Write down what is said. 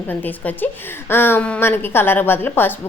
తీసుకొచ్చి మనకి కలర్ బదులు పసుపు.